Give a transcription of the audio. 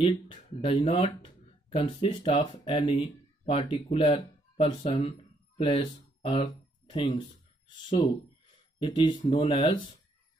It does not consist of any particular person, place or things. So it is known as.